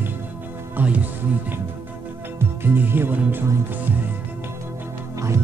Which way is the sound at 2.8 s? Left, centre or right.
Right.